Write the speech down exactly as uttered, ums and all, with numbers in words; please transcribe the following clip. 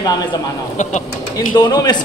इमाम ज़माना हो। इन दोनों में।